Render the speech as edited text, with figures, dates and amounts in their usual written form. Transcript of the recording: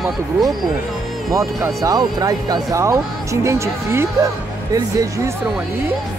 Motogrupo, moto casal, trike casal, te identifica, eles registram ali.